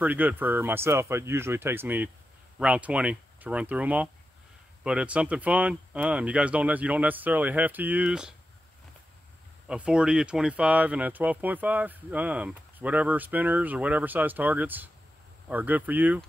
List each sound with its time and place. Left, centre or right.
0.0 s speech: centre
9.7 s speech: centre